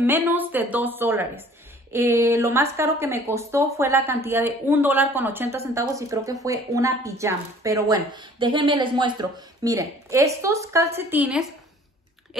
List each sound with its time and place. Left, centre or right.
0.0 s a woman's voice: centre